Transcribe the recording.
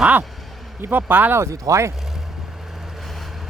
อ้าว อีป้าป๋าเราสิถอย